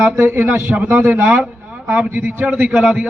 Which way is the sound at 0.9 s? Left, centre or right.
Right.